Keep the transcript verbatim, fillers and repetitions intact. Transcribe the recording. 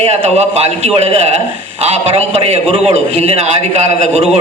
ಅಥವಾ ಪಾಲ್ಕಿ ಒಳಗ ಆ ಪರಂಪರೆಯ ಗುರುಗಳು, ಹಿಂದಿನ ಆದಿಕಾಲದ ಗುರುಗಳು.